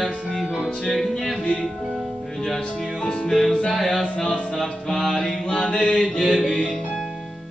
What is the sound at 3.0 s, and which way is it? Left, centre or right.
Music, centre.